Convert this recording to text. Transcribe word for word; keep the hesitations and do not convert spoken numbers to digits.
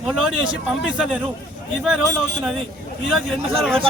Load చేసి పంపిస్తలేరు. ఇరవై రోజులు అవుతున్నది. ఈరోజు రెండుసార్లు వర్షం.